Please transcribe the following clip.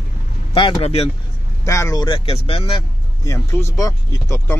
Pár darab ilyen tárló rekesz benne, ilyen pluszba, itt ott.